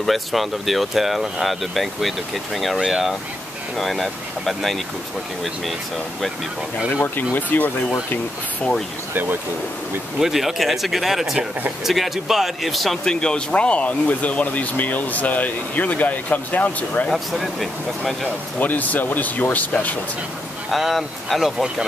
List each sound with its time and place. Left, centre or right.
0.0 s speech: centre
7.3 s speech: left
9.1 s speech: right
10.1 s speech: centre
13.0 s speech: centre
17.1 s speech: centre
18.6 s speech: left
20.7 s speech: centre